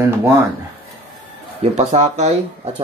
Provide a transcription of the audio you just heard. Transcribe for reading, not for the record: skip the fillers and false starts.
1. Yung pasakay at